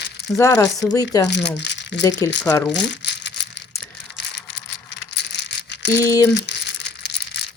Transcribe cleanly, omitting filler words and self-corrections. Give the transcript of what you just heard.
Зараз витягну декілька рун. І